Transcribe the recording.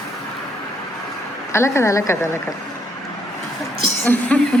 అలా కదా, అలా కదా, అలా కదా.